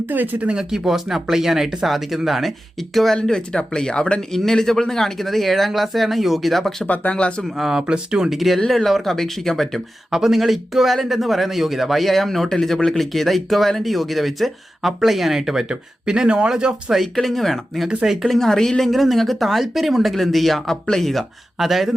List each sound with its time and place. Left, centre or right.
0.1 s speech: right
0.4 s a man's voice: centre
3.2 s a man's voice: centre
6.8 s speech: left
7.4 s speech: centre
8.3 s a man's voice: centre
10.1 s a man's voice: centre
17.2 s a man's voice: centre
17.8 s speech: centre
18.3 s a man's voice: centre